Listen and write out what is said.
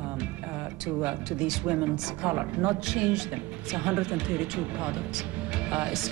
to these women's color, not change them. It's 132 products.